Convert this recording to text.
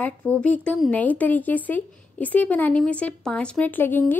वो भी एकदम नए तरीके से। इसे बनाने में सिर्फ 5 मिनट लगेंगे।